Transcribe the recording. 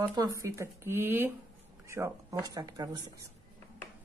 Bota uma fita aqui. Deixa eu mostrar aqui pra vocês.